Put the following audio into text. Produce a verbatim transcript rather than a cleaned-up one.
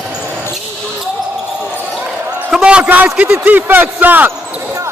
Come on, guys, get the defense up!